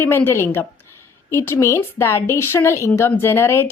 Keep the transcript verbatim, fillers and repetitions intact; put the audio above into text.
Incremental income. It means the additional income generated.